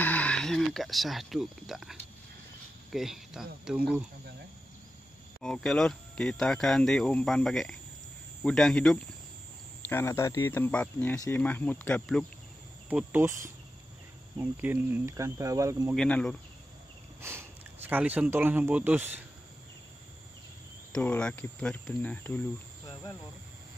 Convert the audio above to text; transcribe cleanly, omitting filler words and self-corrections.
Yang agak syahdu kita. Oke, kita tunggu. Oke lur, kita ganti umpan pakai udang hidup karena tadi tempatnya si Mahmud Gabluk putus. Mungkin ikan bawal kemungkinan lur. Sekali sentuh langsung putus. Tuh lagi berbenah dulu. Bawal lur.